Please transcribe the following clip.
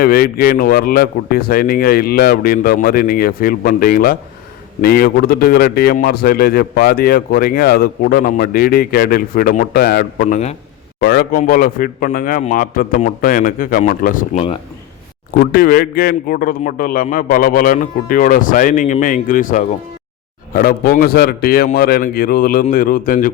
Weight gain வரல, குட்டி சைனிங்காக இல்லை அப்படின்ற மாதிரி நீங்கள் ஃபீல் பண்ணுறீங்களா? நீங்கள் கொடுத்துட்டு இருக்கிற டிஎம்ஆர் சைலேஜை பாதியாக குறைங்க. அது கூட நம்ம டிடி கேட்டில் ஃபீடை மட்டும் ஆட் பண்ணுங்கள். வழக்கம் போல் ஃபீட் பண்ணுங்கள். மாற்றத்தை மட்டும் எனக்கு கமெண்ட்டில் சொல்லுங்கள். குட்டி வெயிட் கெயின் கூட்டுறது மட்டும் இல்லாமல் பல பலன்னு குட்டியோட சைனிங்குமே இன்க்ரீஸ் ஆகும். அட போங்க சார், டிஎம்ஆர் எனக்கு 20லேருந்து 25.